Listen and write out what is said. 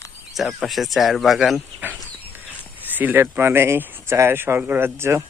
চারপাশে চায়ের বাগান। সিলেট মানেই চায়ের স্বর্গরাজ্য।